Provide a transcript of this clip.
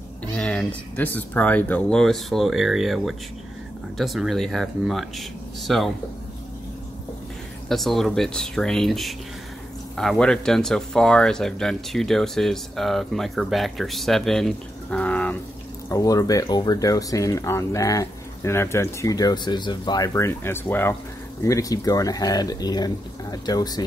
And this is probably the lowest flow area, which doesn't really have much. So that's a little bit strange. What I've done so far is I've done 2 doses of Microbacter 7, a little bit overdosing on that, and I've done 2 doses of Vibrant as well. I'm going to keep going ahead and dosing.